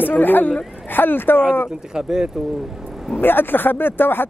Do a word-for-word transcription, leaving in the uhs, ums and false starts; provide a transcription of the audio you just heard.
الحل حل توا الانتخابات و إعادة الانتخابات توا. حتى.